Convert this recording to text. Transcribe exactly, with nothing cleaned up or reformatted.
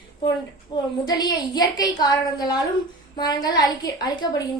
போன்ற முதலிய இயற்கை காரணங்களாலும் மரங்கள் அழிக்க அழிக்கப்படுகின்றன.